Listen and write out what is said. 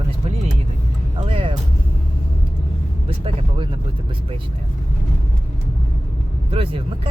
Вони ж по лівій їдуть, але безпека повинна бути безпечною. Друзі, вмикайте.